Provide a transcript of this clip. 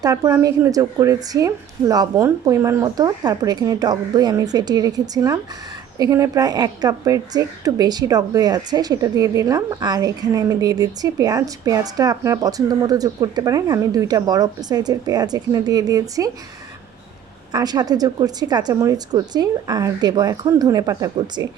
তারপর আমি এখানে যোগ করেছি লবণ পরিমাণ মতো। তারপর এখানে টক দই আমি ফেটিয়ে রেখেছিলাম, এখানে প্রায় 1 কাপের চেয়ে একটু বেশি টক দই আছে, সেটা দিয়ে দিলাম। আর এখানে আমি দিয়ে দিচ্ছি পেঁয়াজ। পেঁয়াজটা আপনারা পছন্দ মতো যোগ করতে পারেন। আমি 2টা বড় সাইজের পেঁয়াজ এখানে দিয়ে দিয়েছি। আর সাথে যোগ করছি কাঁচামরিচ কুচি, আর দেবো এখন ধনেপাতা কুচি।